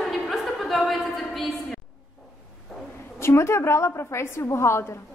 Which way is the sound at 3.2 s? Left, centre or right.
Left.